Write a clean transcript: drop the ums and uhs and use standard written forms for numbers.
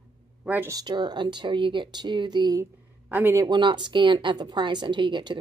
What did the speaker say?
register until you get to the, I mean, it will not scan at the price until you get to the